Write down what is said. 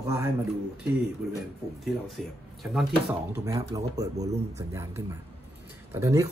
ก็ให้มาดูที่บริเวณปุ่มที่เราเสียบ channel ที่ 2 ถูกไหมครับ เราก็เปิด volume สัญญาณขึ้นมา แต่ตอนนี้